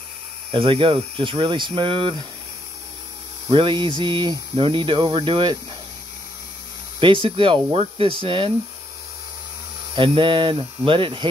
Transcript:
As I go, just really smooth, really easy, no need to overdo it. Basically, I'll work this in and then let it